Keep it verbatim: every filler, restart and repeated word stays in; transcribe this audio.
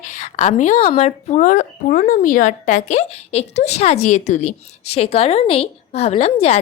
আমিও আমার পুরো পুরনো মিররটাকে একটু সাজিয়ে তুলি। সে কারণেই ভাবলাম যে।